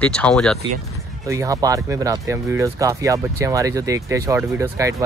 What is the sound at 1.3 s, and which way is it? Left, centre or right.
Speech, centre.